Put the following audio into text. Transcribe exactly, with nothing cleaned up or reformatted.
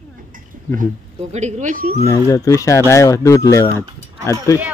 તો ઘડીક રોઈશું. ને જો તુષાર આવ્યો દૂધ લેવા. આ.